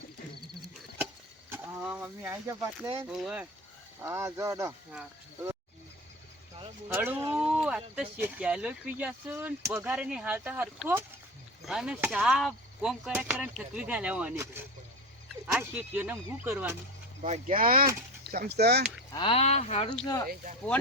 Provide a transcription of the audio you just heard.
હા મમ્મી, આવી ગયા પાટલે? ઓવે. હા, જો ડો. હા. હળવું આ તો શેઠિયા લોહી પી જશે ને પગાર ની હાલતા હરખો અને શાપ કોમ કરે કરે ને થકવી ગયા લેવાની. આ શેઠિયોને શું કરવાનું? ભાગ્યા શમસા. હા, સારું છે. ફોન.